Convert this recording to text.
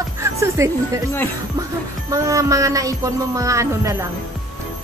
So, 10 years. Mga naipon mo, mga ano na lang.